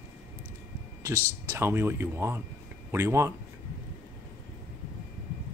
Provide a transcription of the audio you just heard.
Just tell me what you want. What do you want?